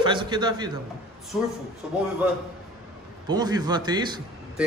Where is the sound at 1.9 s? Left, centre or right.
Centre.